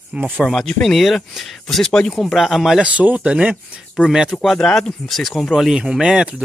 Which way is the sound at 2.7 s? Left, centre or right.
Right.